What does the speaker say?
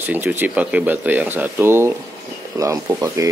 Mesin cuci pakai baterai yang satu, lampu pakai